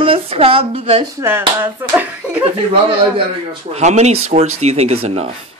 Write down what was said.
I'm going to scrub this shit. That's what If you rub it like that, you're going to squirt. How many squirts do you think is enough?